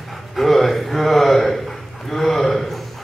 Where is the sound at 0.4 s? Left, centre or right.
Centre.